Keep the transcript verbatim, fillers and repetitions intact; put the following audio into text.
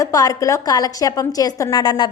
పార్కులో కాలక్షేపం చేస్తున్నాడన్న.